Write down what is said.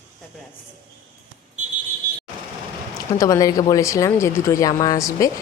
তারপরে আসছি। তোমাদেরকে বলেছিলাম যে দুটো জামা আসবে।